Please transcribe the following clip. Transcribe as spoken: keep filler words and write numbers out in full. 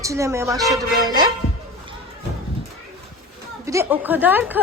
Çilemeye başladı böyle. Bir de o kadar.